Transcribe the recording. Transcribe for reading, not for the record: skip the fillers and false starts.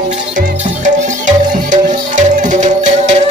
(no speech)